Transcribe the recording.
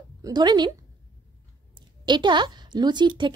ধরে নিন এটা লুচির থেকে।